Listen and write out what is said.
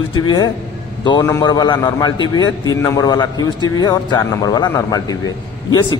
TV है, 2 number वाला normal TV है, 3 नंबर वाला फ्यूज टीवी है और 4 नंबर वाला नॉर्मल टीवी है। ये।